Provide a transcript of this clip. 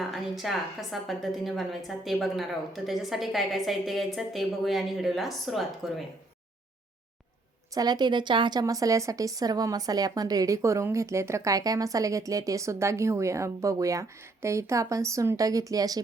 आणि चहा कसा पद्धतीने बनवायचा ते बघणार आहोत. तर त्याच्यासाठी काय काय साहित्य घ्यायचं ते बघूया आणि व्हिडिओला सुरुवात करूया. चला, ते इथं चहाच्या मसाल्यासाठी सर्व मसाले आपण रेडी करून घेतले. तर काय काय मसाले घेतले ते सुद्धा घेऊया, बघूया. तर इथं आपण सुंठ घेतली अशी.